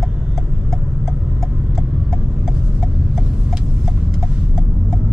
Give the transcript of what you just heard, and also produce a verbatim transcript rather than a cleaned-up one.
(no speech)